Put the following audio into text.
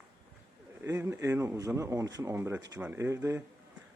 Evin eni uzunu 13-ün 11-ə tikilən evdir.